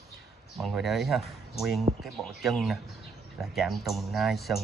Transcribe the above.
Mọi người để ý ha, nguyên cái bộ chân nè là chạm tùng nai sừng.